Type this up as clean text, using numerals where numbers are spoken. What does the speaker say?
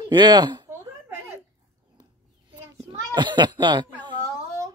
Yeah. Hold on, ready? Yeah, smile. Oh.